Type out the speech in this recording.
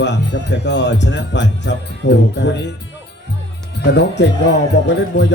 ว่าครับแต่ก็ชนะไปครับดูคู่นี้ แต่น้องเก่งก็บอกว่าเล่นมวย